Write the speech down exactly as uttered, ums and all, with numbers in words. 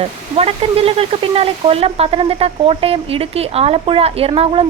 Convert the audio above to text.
വടക്കൻ ജില്ലകൾക്ക് പിന്നാലെ കൊല്ലം, പത്തനംതിട്ട, കോട്ടയം, ഇടുക്കി, ആലപ്പുഴ, എറണാകുളം.